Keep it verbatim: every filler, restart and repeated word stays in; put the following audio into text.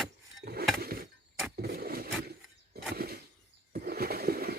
(no speech)